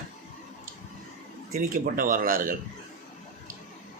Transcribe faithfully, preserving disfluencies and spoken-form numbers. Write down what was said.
திணிக்கப்பட்ட வரலாறுகள்.